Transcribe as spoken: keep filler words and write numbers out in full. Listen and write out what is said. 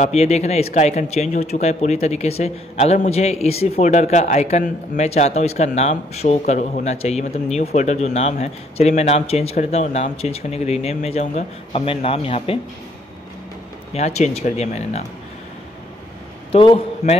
आप ये देख रहे हैं इसका आइकन चेंज हो चुका है पूरी तरीके से। अगर मुझे इसी फोल्डर का आइकन मैं चाहता हूँ इसका नाम शो कर होना चाहिए, मतलब न्यू फोल्डर जो नाम है, चलिए मैं नाम चेंज कर देता हूँ। नाम चेंज करने के रीनेम में जाऊँगा। अब मैं नाम यहाँ पे यहाँ चेंज कर दिया मैंने नाम। तो मैंने।